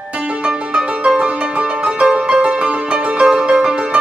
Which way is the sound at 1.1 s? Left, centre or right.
Right.